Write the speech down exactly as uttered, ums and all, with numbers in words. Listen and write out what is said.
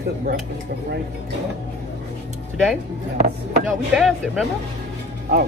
Cook breakfast for Frank. Today? Yes. No, we fasted, remember? Oh.